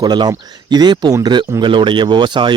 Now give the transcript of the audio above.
கொள்ளலாம். இதே போன்று உங்களுடைய விவசாய